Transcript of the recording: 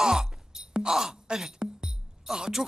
Ah, evet. Ah, çok.